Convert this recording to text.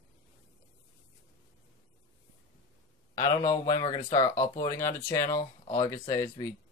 I don't know when we're going to start uploading on the channel. All I can say is we